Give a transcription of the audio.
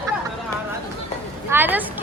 अरे.